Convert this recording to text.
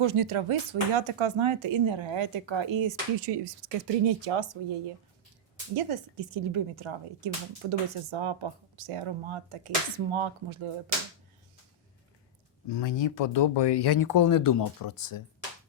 Кожної трави своя така, знаєте, енергетика, і таке сприйняття своє є. Є у вас якісь такі любимі трави, які вам подобається запах, цей аромат такий, смак, можливо, Мені подобає. Я ніколи не думав про це.